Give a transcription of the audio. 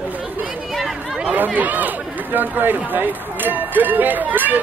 I love you. You've done great, okay? Good catch. Good.